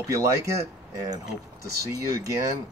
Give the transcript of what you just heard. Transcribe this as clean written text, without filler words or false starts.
Hope you like it, and hope to see you again.